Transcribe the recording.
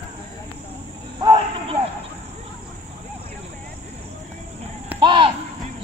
Pas.